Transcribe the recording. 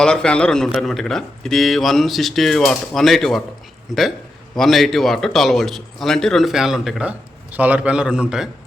Solar ఫ్యాన్లో రెండు ఉంటాయి అనమాట ఇక్కడ. ఇది 160 what, 180 what, అంటే 180 what 12 volts. అలాంటి రెండు ఫ్యాన్లు ఉంటాయి ఇక్కడ. సోలార్ ఫ్యాన్లు రెండు ఉంటాయి.